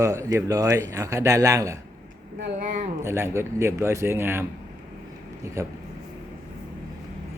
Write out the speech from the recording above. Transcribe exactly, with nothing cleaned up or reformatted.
ก็เรียบร้อยเอาค่ะด้านล่างเหรอ ด้านล่าง ด้านล่างก็เรียบร้อยสวยงาม นี่ครับ